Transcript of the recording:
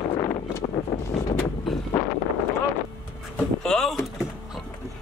Hello? Hello?